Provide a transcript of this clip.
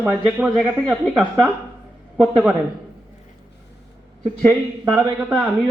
যে কোনো জায়গা থেকে আপনি কাজটা করতে পারেন। ঠিক সেই ধারাবাহিকতা আমি।